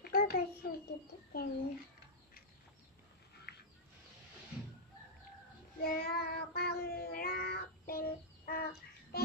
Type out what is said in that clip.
Aku kasih.